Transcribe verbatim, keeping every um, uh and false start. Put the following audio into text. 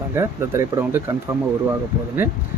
இந்த திரைப்படம் வந்து கன்ஃபார்மாக உருவாக போகுதுன்னு.